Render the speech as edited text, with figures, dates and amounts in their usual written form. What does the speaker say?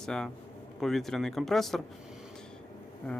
Повітряний компресор.